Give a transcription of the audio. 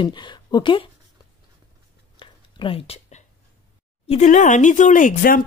Okay, right. இதில் அனிசோல example.